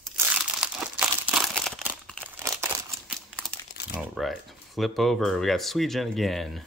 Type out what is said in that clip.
All right, flip over. We got Suijin again.